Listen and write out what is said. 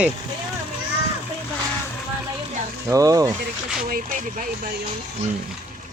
Kaya nga, may ano pa yung para gumana yun bago. Oo. Direkta sa wifi, di ba? Iba yun.